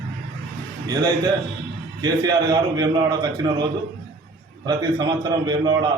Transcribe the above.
ఏదైతే కేసీఆర్ గారు వేములవాడకు వచ్చిన రోజు ప్రతి సంవత్సరం వేములవాడ